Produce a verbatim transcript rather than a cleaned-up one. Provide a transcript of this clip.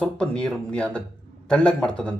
ಸ್ವಲ್ಪ ನೀರು ಅಂದರೆ ತೆಳ್ಳಗೆ ಮಾಡ್ತದಂತ.